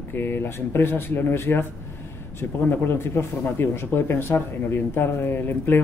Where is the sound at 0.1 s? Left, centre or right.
Left.